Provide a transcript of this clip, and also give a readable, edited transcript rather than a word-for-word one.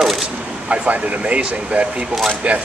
I find it amazing that people on death